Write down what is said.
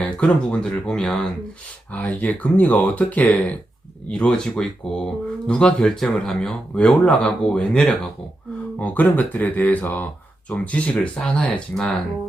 그런 부분들을 보면 아, 이게 금리가 어떻게 이루어지고 있고 누가 결정을 하며 왜 올라가고 왜 내려가고 그런 것들에 대해서 좀 지식을 쌓아놔야지만.